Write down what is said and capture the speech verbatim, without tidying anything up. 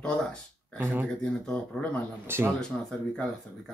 Todas. Hay gente que tiene todos los problemas, en las dorsales, en las cervicales, las cervicales.